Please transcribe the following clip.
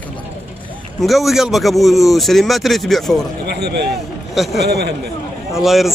مقوي قلبك أبو سليم، ما تريد تبيع فورا. ما إحنا باين على مهلنا. الله يرزقك.